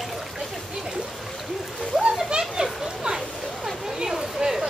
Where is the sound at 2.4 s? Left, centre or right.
Right.